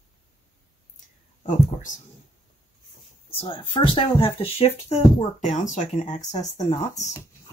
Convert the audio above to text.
Oh, of course. So first I will have to shift the work down so I can access the knots.